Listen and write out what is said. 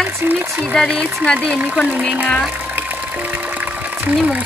Chingni chidari chingade iniko nongenga. Chingni.